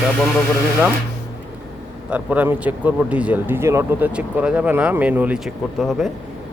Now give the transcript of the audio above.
বন্ধ করে নিলাম। তারপরে আমি চেক করব ডিজেল। ডিজেল অটোতে চেক করা যাবে না, ম্যানুয়ালি চেক করতে হবে।